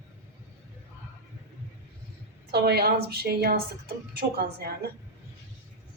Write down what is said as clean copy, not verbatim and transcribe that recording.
Tavaya az bir şey yağ sıktım. Çok az yani.